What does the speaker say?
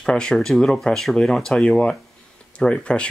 Pressure or too little pressure, but they don't tell you what the right pressure.